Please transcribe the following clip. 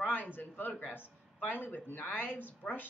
Drawings and photographs, finally with knives, brushes,